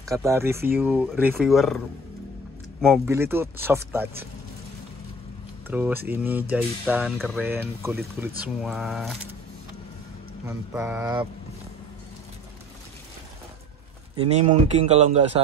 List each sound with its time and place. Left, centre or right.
0.0 s speech: centre
2.8 s speech: centre
5.7 s speech: centre
10.4 s speech: centre
14.1 s speech: centre